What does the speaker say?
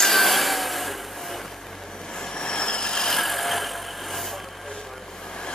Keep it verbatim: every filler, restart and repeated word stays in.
(no speech)